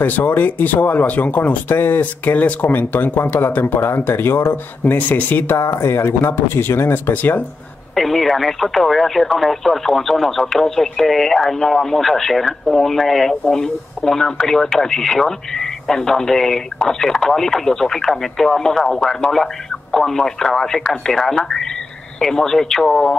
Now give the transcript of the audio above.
Profesor hizo evaluación con ustedes, ¿qué les comentó en cuanto a la temporada anterior? ¿Necesita alguna posición en especial? Mira, en esto te voy a ser honesto, Alfonso. Nosotros este año vamos a hacer un periodo de transición en donde conceptual y filosóficamente vamos a jugárnosla con nuestra base canterana. Hemos hecho